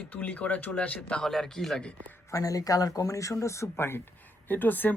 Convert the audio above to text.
তুলি করা চলে আসে তাহলে আর কি লাগে। ফাইনালি কালার কম্বিনেশনটা সুপার হিট, এটাও সেম।